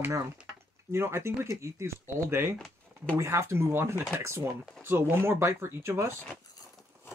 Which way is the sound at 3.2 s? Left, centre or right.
Right.